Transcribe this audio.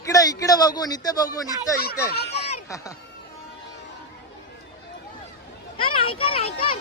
इकडे इकडे बघून, इथे बघून, इथे इथे. कर.